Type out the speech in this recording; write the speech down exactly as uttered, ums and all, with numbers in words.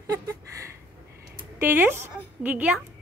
तेजस गिग्या।